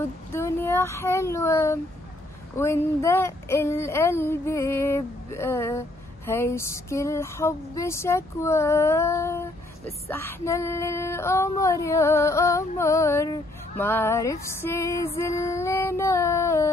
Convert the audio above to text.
الدنيا حلوة وندق القلب يبقى هيشكي الحب شكوى، بس إحنا اللي القمر يا قمر معرفش يذلنا.